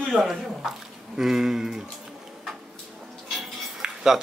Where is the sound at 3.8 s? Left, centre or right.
Centre.